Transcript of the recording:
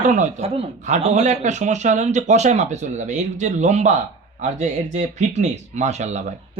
খাটো নয় তো, খাটো হলে একটা সমস্যা হলো যে কষায় মাপে চলে যাবে। এর যে লম্বা আর যে এর যে ফিটনেস, মাশাআল্লাহ ভাই।